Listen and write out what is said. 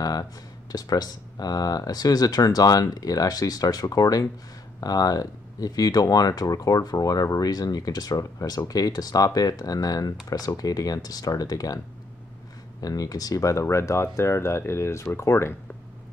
Just press, as soon as it turns on, it actually starts recording. If you don't want it to record for whatever reason, you can just press OK to stop it, and then press OK again to start it again. And you can see by the red dot there that it is recording.